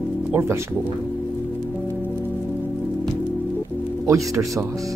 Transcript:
or vegetable oil, oyster sauce.